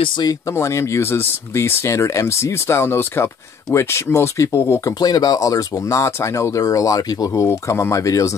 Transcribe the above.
Obviously, the Millennium uses the standard MCU style nose cup, which most people will complain about, others will not. I know there are a lot of people who will come on my videos and